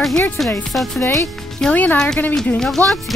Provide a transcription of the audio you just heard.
Are here today. So today, Gilly and I are going to be doing a vlog together.